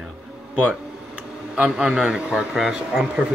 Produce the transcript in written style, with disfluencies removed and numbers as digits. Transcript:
But I'm not in a car crash. I'm perfectly.